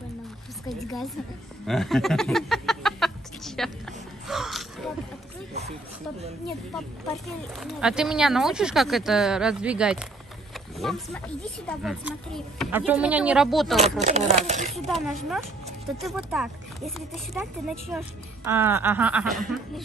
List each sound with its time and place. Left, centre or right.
0.7 s speech: centre
1.7 s a sound: centre
7.6 s speech: centre
14.0 s speech: centre
15.0 s speech: centre